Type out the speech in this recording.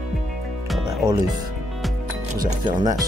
Got that olive. Does that fit on that?